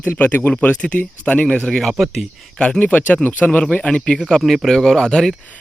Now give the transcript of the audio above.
प्रतिकूल परिस्थिती, स्थानिक नैसर्गिक आपत्ती, काढणी पश्चात नुकसान भरपाई आणि पीक कापणी प्रयोगावर आधारित.